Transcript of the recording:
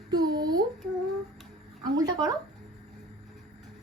2, আঙুলটা করো।